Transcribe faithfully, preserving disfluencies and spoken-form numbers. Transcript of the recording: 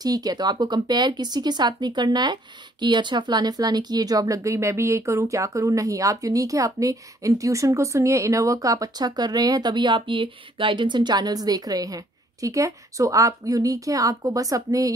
ठीक है। तो आपको कंपेयर किसी के साथ नहीं करना है कि अच्छा फलाने फलाने की ये जॉब लग गई, मैं भी यही करूँ, क्या करूँ, नहीं। आप यूनिक है, अपने इंट्यूशन को सुनिए, इनर वर्क आप अच्छा कर रहे हैं तभी आप ये guidance and channels देख रहे हैं, ठीक है। सो आप यूनिक हैं, आपको बस अपने।